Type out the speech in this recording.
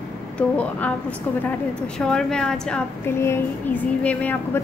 तो आप उसको बता दें। तो श्योर मैं आज आपके लिए इजी वे में आपको।